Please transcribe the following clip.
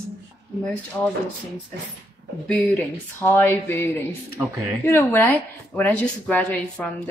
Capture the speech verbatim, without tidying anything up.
The most obvious things is buildings, high buildings. Okay. You know, when I when I just graduated from.